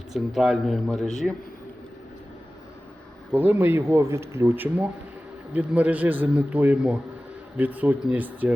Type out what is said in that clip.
Центральної мережі. Коли ми його відключимо від мережі, зімітуємо відсутність.